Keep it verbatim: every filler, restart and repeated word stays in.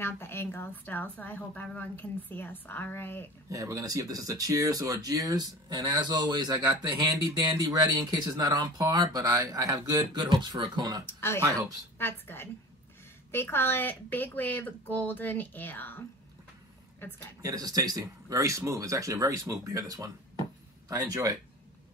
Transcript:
Out the angle still, so I hope everyone can see us all right. Yeah, we're gonna see if this is a cheers or a jeers. And as always, I got the handy dandy ready in case it's not on par, but I, I have good, good hopes for a Kona. Oh, yeah. High hopes. That's good. They call it Big Wave Golden Ale. That's good. Yeah, this is tasty. Very smooth. It's actually a very smooth beer, this one. I enjoy it.